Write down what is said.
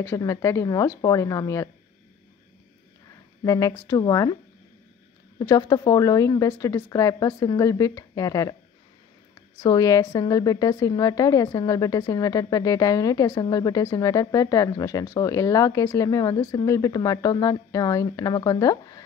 Method involves polynomial. The next one, which of the following best describe a single bit error? So a single bit is inverted, a single bit is inverted per data unit, a single bit is inverted per transmission. So எல்லா கேஸ்லையுமே வந்து single bit மட்டும்தான் நமக்கு வந்து.